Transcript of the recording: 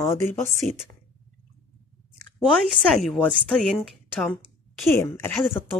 الماضي البسيط. While Sally was studying, Tom came. الحدث.